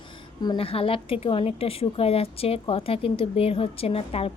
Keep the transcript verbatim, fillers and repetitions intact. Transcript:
মানে হালাক থেকে অনেকটা শুকায় যাচ্ছে, কথা কিন্তু বের হচ্ছে না। তার।